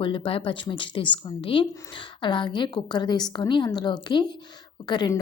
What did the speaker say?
ఉల్లిపాయ, పచ్చిమిర్చి తీసుకోండి. అలాగే కుక్కర్ తీసుకొని అందులోకి ఒక 2